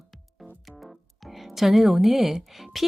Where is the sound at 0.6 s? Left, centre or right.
Centre.